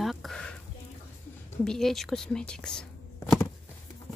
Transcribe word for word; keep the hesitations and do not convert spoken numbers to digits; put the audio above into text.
Так, B H Cosmetics.